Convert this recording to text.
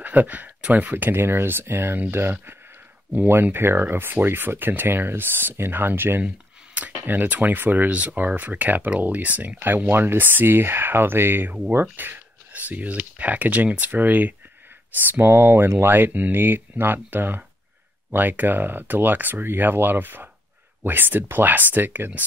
20-foot containers and one pair of 40-foot containers in Hanjin. And the 20-footers are for capital leasing. I wanted to see how they work. So here's the packaging. It's very small and light and neat, not like Deluxe where you have a lot of wasted plastic and